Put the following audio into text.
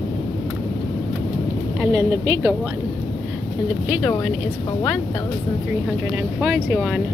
And then the bigger one. And the bigger one is for 1,341.